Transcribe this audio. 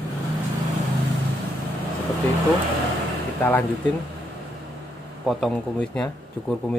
Seperti itu. Kita lanjutin potong kumisnya, cukur kumis.